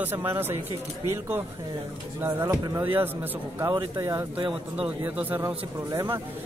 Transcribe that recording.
Dos semanas ahí en Jiquipilco, la verdad los primeros días me sofocaba, ahorita ya estoy aguantando los 10, 12 rounds sin problema.